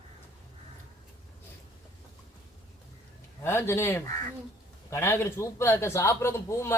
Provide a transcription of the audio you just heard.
Jenny, கடாகரி சூப்பரா இருக்க, சாப்பிட்றதுக்கும் பூ.